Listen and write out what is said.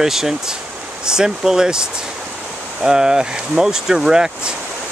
Efficient, simplest, most direct.